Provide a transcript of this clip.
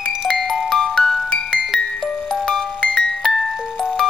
(no speech)